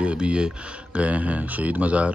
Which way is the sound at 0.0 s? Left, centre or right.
Centre.